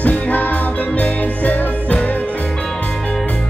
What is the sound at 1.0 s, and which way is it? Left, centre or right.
Music, left.